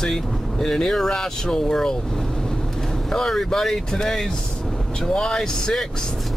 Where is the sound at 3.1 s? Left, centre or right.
Centre.